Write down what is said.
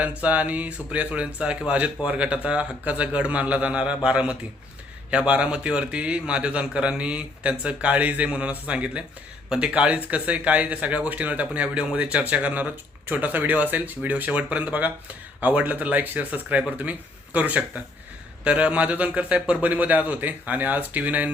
त्यांचा आणि सुप्रिया सुळेंचा किंवा अजित पवार गटाचा हक्काचा गड मानला जाणारा बारामती, ह्या बारामतीवरती महादेव जानकरांनी त्यांचं काळीज आहे म्हणून असं सांगितले. पण ते काळीज कसं आहे, काय, त्या सगळ्या गोष्टींवरती आपण ह्या व्हिडिओमध्ये चर्चा करणार आहोत. छोटासा व्हिडिओ असेल, व्हिडिओ शेवटपर्यंत बघा. आवडलं तर like, share, subscriber तुम्ही करू शकता. तर महादेव जानकर साहेब परभणीमध्ये आज होते आणि आज TV9.